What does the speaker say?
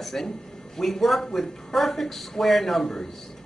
Lesson, we work with perfect square numbers.